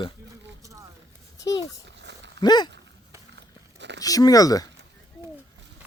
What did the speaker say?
Çiş. Ne? Çişin mi geldi?